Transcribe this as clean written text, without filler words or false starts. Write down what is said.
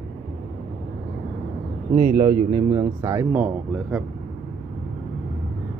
นี่เราอยู่ในเมืองสายหมอกเหรอครับ